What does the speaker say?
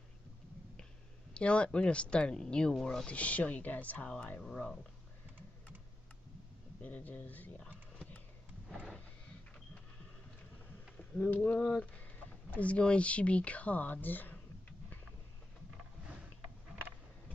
You know what? We're gonna start a new world to show you guys how I roll. Villages, yeah. Okay. The world is going to be called.